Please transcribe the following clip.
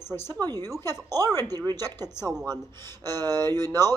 For some of you, you have already rejected someone, you know.